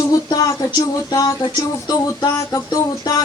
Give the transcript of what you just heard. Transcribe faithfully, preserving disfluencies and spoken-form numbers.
Чого так, а чого так, а чого в того так, а в того так.